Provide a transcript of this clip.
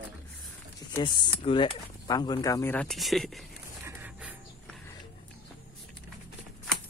Guys, golek panggon kamera dhisik.